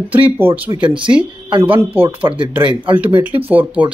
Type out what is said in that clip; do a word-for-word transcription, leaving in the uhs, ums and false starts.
Three ports we can see and one port for the drain. Ultimately four ports.